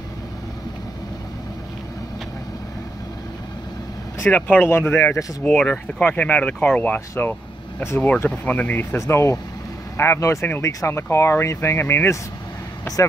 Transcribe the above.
See that puddle under there? That's just water. The car came out of the car wash, so that's just water dripping from underneath. There's no, I haven't noticed any leaks on the car or anything. I mean, it's a